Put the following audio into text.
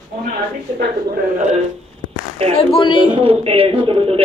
Hai, Bonnie. Nu trebuie să.